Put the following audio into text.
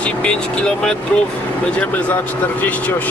5 km, będziemy za 48.